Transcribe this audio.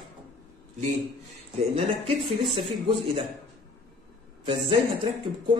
ليه؟ لأن أنا الكتف لسه فيه الجزء ده، فازاي هتركب كم؟